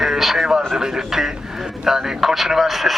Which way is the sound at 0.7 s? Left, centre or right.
Centre.